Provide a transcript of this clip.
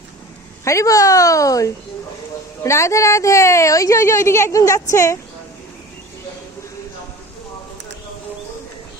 হরি বল, রাধে রাধে। ওই যে ওই যে ওইদিকে একজন যাচ্ছে।